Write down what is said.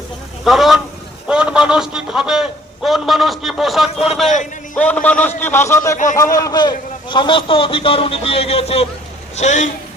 কারণ কোন মানুষ কি খাবে, কোন মানুষ কি পোশাক পরবে, কোন মানুষ কি ভাষাতে কথা বলবে, সমস্ত অধিকার উনি দিয়ে গিয়েছেন। সেই।